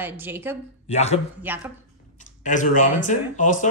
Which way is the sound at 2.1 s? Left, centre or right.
Left.